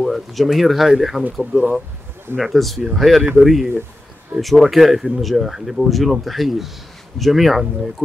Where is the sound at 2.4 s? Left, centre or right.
Centre.